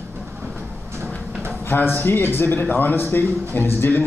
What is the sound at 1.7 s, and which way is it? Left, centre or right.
A man's voice, left.